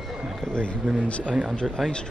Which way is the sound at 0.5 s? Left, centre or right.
Left.